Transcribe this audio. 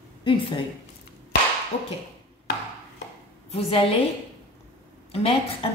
Une feuille. Ok. Vous allez mettre un